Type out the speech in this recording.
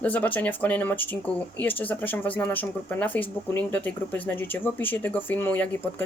Do zobaczenia w kolejnym odcinku. I jeszcze zapraszam Was na naszą grupę na Facebooku. Link do tej grupy znajdziecie w opisie tego filmu, jak i pod